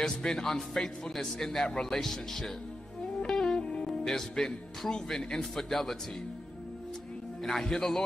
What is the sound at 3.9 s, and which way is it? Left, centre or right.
Speech, centre.